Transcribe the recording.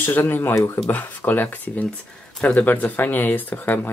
Jeszcze żadnej MoYu chyba w kolekcji, więc naprawdę bardzo fajnie. Jest trochę.